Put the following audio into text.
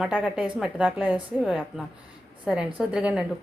టమాటా కట్ట వేసి మట్టి దాకలో వేసి వేస్తున్నాను. సరే అండి, సొద్దుగానండి.